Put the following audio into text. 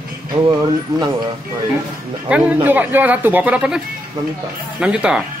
Oh, menang lah. Kan juara satu berapa dapatnya? 6 juta. 6 juta.